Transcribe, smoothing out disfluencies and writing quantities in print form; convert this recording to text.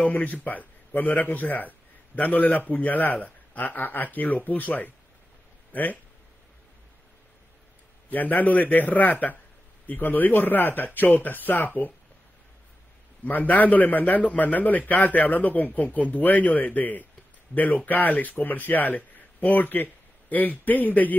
Municipal, cuando era concejal, dándole la puñalada a quien lo puso ahí. ¿Eh? Y andando de rata, y cuando digo rata, chota, sapo, mandándole cartas, hablando con dueños de locales comerciales, porque el team de